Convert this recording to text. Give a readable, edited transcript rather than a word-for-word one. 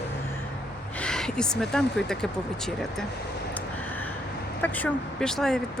Із сметанкою таке повечеряти. Так що пішла я відпочивати.